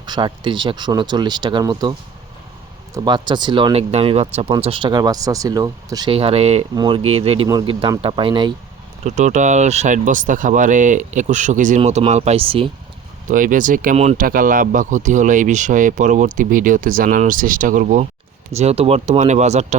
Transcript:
138, 139 টাকার মতো। তো বাচ্চা ছিল অনেক দামি বাচ্চা, 50 টাকার বাচ্চা ছিল। তো সেই হারে মুরগি, রেডি মুরগির দামটা পাই নাই। তো টোটাল 60 বস্তা খাবারে 2100 কেজির মতো মাল পাইছি। তো এই বেচে কেমন টাকা লাভ বা ক্ষতি হলো এই বিষয়ে পরবর্তী ভিডিওতে জানানোর চেষ্টা করব। যেহেতু বর্তমানে বাজারটা